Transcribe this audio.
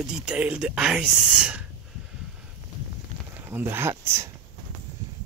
Detail the ice on the hat.